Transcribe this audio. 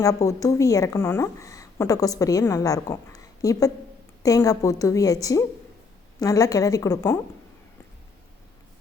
தேங்காய் பூ தூவி இறக்கணுன்னா முட்டைக்கோஸ் பொரியல் நல்லாயிருக்கும். இப்போ தேங்காய் பூ தூவியாச்சு. நல்லா கிளறி கொடுப்போம்.